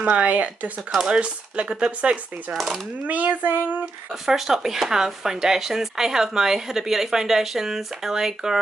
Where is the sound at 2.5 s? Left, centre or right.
Centre.